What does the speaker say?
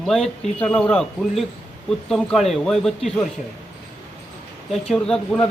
मयत हिचा नवरा कुंडलिक उत्तम काळे, वय 32 वर्ष, त्याच्या विरोधात गुन्हा.